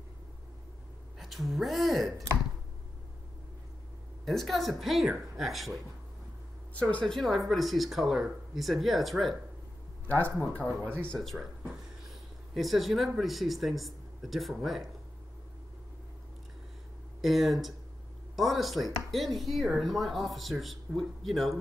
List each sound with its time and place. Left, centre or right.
1.2 s speech: centre
4.3 s speech: centre
6.7 s speech: centre
7.2 s speech: centre
10.0 s speech: centre
12.5 s speech: centre
17.2 s speech: centre